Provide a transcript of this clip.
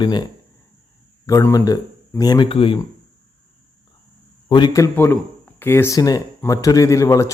Government നിയമിക്കുകയും ഒരിക്കൽ പോലും കേസിനെ മറ്റൊരു രീതിയിൽ വളച്ചു.